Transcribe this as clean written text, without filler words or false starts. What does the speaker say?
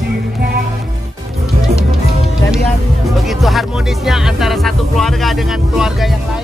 Kita lihat begitu harmonisnya antara satu keluarga dengan keluarga yang lain.